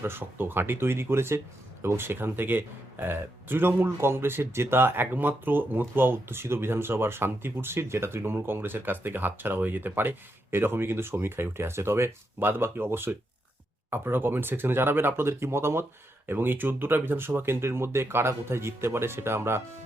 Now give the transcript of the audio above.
শক্ত ঘাঁটি তৈরি করেছে এবং সেখান থেকে তৃণমূল কংগ্রেসের জেতা একমাত্র মতুয়া অধ্যুষিত বিধানসভার শান্তিপুর সিট, যেটা তৃণমূল কংগ্রেসের কাছ থেকে হাতছাড়া হয়ে যেতে পারে, এরকমই কিন্তু সমীক্ষায় উঠে আসছে। তবে বাদ বাকি অবশ্যই আপনারা কমেন্ট সেকশনে জানাবেন আপনাদের কি মতামত, এবং এই 14টা বিধানসভা কেন্দ্রের মধ্যে কারা কোথায় জিততে পারে সেটা আমরা